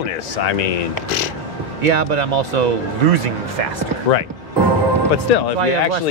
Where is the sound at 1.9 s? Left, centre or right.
Right.